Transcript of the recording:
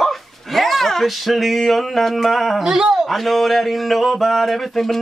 Yeah. Officially, you're not mine. No. I know that he know about everything, but.